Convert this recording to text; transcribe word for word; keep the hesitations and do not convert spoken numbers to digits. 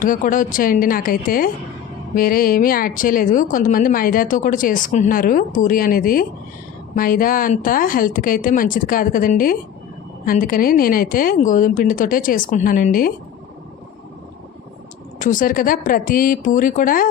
కూడా వచ్చాయండి నాకైతే. వేరే ఏమీ యాడ్ చేయలేదు. కొంతమంది మైదాతో కూడా చేసుకుంటున్నారు పూరి అనేది. మైదా అంతా హెల్త్కి అయితే మంచిది కాదు కదండి. అందుకని నేనైతే గోధుమ పిండితోటే చేసుకుంటున్నానండి. చూసారు కదా, ప్రతి పూరి కూడా.